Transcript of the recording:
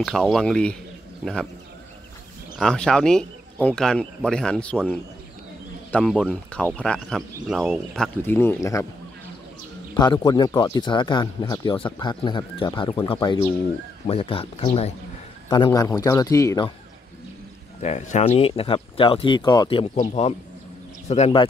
เขาวังลีนะครับ เอาเช้านี้องค์การบริหารส่วน ตำบลเขาพระครับ เราพักอยู่ที่นี่นะครับ พาทุกคนยังเกาะติดสถานการณ์นะครับ เดี๋ยวสักพักนะครับ จะพาทุกคนเข้าไปดูบรรยากาศข้างใน การทำงานของเจ้าหน้าที่เนาะ แต่เช้านี้นะครับ เจ้าที่ก็เตรียมความพร้อม standby.